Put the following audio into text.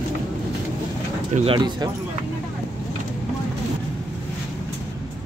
यो गाडी छ।